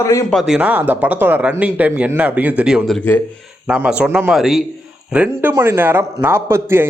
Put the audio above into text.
பார்த்தீங்கன்னா அந்த படத்தோட ரன்னிங் டைம் என்ன அப்படின்னு தெரிய வந்திருக்கு. நம்ம சொன்ன மாதிரி 2 மணி நேரம் 45.